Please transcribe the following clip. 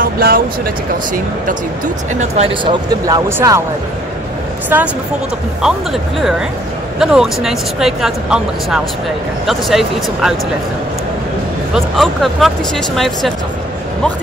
Blauw, zodat je kan zien dat hij het doet en dat wij dus ook de blauwe zaal hebben. Staan ze bijvoorbeeld op een andere kleur, dan horen ze ineens de spreker uit een andere zaal spreken. Dat is even iets om uit te leggen. Wat ook praktisch is om even te zeggen, mocht